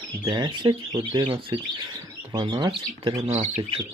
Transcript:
10, 11, 12, 13,